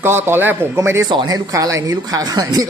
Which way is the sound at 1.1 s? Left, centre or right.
Right.